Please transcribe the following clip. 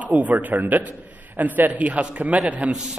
Overturned it. Instead, he has committed himself.